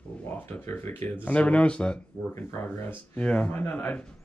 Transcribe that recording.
Little loft up here for the kids. I never noticed that. Work in progress. Yeah. Mine not, I.